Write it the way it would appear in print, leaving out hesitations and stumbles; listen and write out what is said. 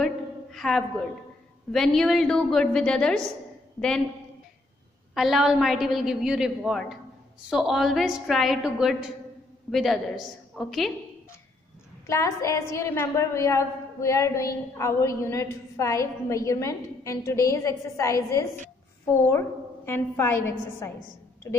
Have good. When you will do good with others, then Allah Almighty will give you reward. So always try to good with others. Okay? Class, as you remember, we are doing our unit 5 measurement, and today's exercise is 4 and 5 exercise. Today.